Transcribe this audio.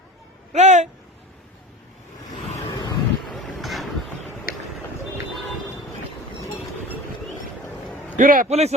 ರೇ. ಇವ್ರೆ ಪೊಲೀಸ್.